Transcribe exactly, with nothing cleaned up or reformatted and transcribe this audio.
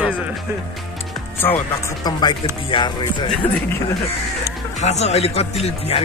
सबभन्दा खत्तम बाइक त बिहार रहेछ। थाहा छ अहिले कतिले बिहार।